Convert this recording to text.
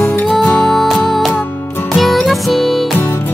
を揺らし。